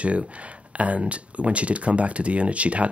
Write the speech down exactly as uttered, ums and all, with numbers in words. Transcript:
Two. And when she did come back to the unit, she'd had